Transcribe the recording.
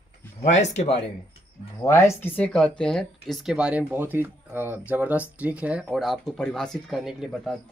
Voice के बारे में, वॉइस किसे कहते हैं इसके बारे में बहुत ही ज़बरदस्त ट्रिक है और आपको परिभाषित करने के लिए बता।